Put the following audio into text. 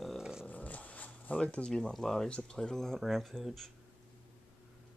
I like this game a lot. I used to play it a lot, Rampage.